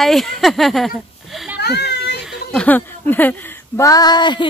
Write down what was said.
Bye! Bye!